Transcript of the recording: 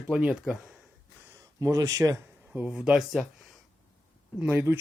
Планетка. Може, ще вдасться, найду.